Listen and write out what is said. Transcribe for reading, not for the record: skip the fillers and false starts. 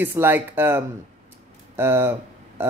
It's like.